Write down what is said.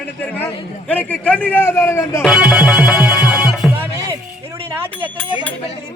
என்ன தெரியுமா? எனக்கு கன்னிகா தர வேண்டும். சுவாமி, என்னுடைய நாட்டில் எத்தனையோ பணிப்பெண்கள்.